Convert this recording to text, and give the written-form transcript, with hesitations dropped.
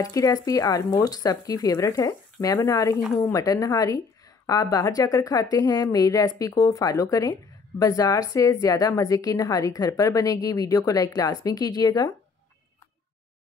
आज की recipe almost सबकी फेवरेट है। मैं बना रही हूँ मटन नहारी। आप बाहर जाकर खाते हैं, मेरी रेसिपी को फॉलो करें। बाज़ार से ज़्यादा मज़े की नहारी घर पर बनेगी। वीडियो को लाइक लाज़मी कीजिएगा।